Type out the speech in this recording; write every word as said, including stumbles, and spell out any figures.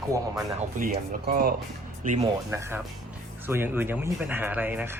ควงของมันนะหกเหลี่ยมแล้วก็รีโมทนะครับ ส่วนอย่างอื่นยังไม่มีปัญหาอะไรนะครับ